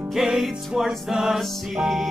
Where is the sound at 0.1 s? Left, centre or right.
Centre.